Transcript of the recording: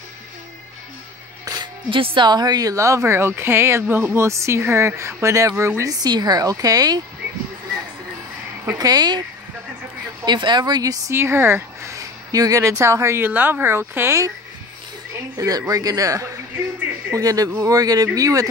Just tell her you love her, okay? And we'll see her whenever we see her, okay? Okay? If ever you see her, you're gonna tell her you love her, okay? And that we're gonna be with